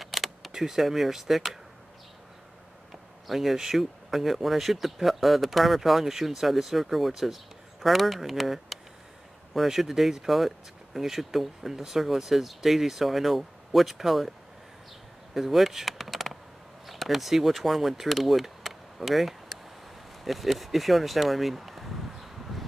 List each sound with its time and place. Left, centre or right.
0.0 s vehicle: centre
0.5 s speech: centre
3.3 s speech: centre
15.3 s a sound: centre
16.8 s speech: centre
20.2 s a sound: centre